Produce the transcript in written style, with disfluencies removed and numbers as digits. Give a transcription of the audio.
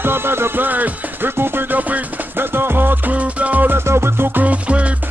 Some of the pain, keep moving your feet. Let the horse crew blow, let the whistle crew scream.